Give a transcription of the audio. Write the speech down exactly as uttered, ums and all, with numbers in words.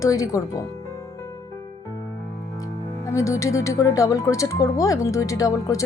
তৈরি করব। আমি দুইটি দুইটি করে ডবল ক্রোচেট করব এবং দুইটি ডবল ক্রোচেট।